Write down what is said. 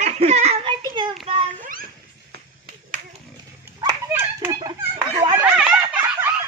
పట్టుకో బాబా.